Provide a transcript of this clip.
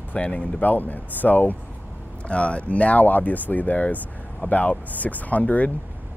Planning and Development. So now obviously there's about 600